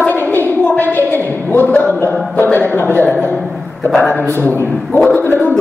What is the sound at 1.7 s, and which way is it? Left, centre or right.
Speech, left.